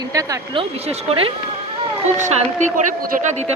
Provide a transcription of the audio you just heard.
দিনটা কাটলো, বিশেষ করে খুব শান্তি করে পুজোটা দিতে।